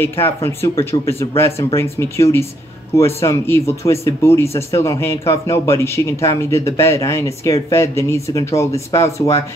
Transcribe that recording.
Cop from Super Troopers arrests and brings me cuties who are some evil twisted booties. I still don't handcuff nobody. She can tie me to the bed. I ain't a scared fed that needs to control the spouse, so I